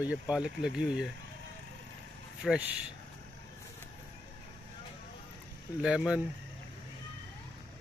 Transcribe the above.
ये पालक लगी हुई है फ्रेश, लेमन।